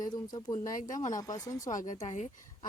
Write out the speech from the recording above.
तुमचं पुन्हा एकदा मनापासून स्वागत आहे.